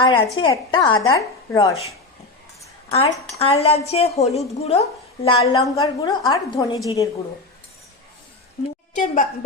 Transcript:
আর আছে একটা আদার রস। আর লাগছে হলুদ গুঁড়ো, লাল লঙ্কার গুঁড়ো আর ধনে জিরের গুঁড়ো। একটা।